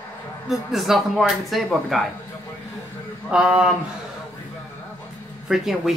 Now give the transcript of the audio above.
There's nothing more I can say about the guy. Freaking, we